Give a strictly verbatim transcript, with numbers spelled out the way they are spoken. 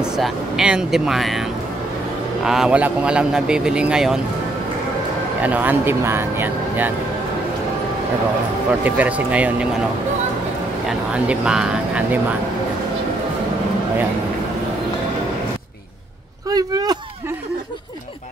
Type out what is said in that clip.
Sa On Demand. Ah, wala akong alam na bibili ngayon. Yan o, On Demand. Yan, yan. Pero forty percent ngayon yung ano. Yan o, On Demand, On Demand. Ayan. Hi, bro.